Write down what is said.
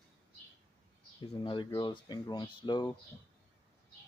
Here's another girl that's been growing slow.